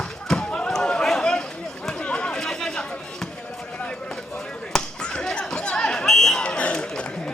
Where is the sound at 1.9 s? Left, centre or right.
Left.